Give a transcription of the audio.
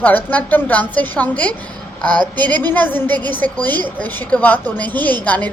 ভরতনাট্যম ডান্সের সঙ্গে তেরে বিনা জিন্দেগি সে কোই শিকওয়া তো নেহি এই গানের।